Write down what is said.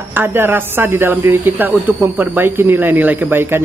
Ada rasa di dalam diri kita untuk memperbaiki nilai-nilai kebaikan.